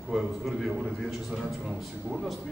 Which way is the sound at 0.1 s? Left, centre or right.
Centre.